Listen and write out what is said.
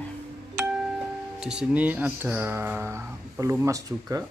Di sini ada pelumas juga.